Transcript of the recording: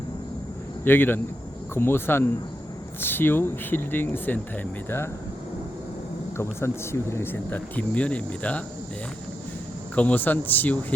여기는 금오산 치유 힐링센터입니다. 금오산 치유 힐링센터 뒷면입니다. 네. 금오산 치유.